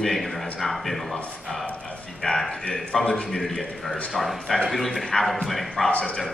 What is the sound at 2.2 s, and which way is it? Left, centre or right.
Speech, centre.